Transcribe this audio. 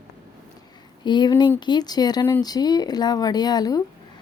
ఈవినింగ్కి చీర నుంచి ఇలా వడియాలు.